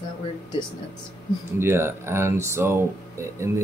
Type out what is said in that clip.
That word dissonance. Yeah, and so in the